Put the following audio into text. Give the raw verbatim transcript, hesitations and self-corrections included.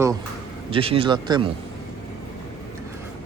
dziesięć lat temu.